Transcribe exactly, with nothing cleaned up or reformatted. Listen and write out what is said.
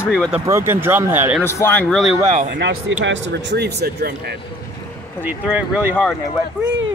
With a broken drumhead, and it was flying really well. And now Steve has to retrieve said drumhead because he threw it really hard and it went whee!